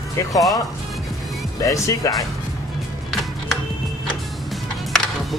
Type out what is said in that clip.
Cái khóa để siết lại.